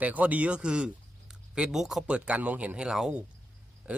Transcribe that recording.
แต่ข้อดีก็คือ Facebook เขาเปิดการมองเห็นให้เรา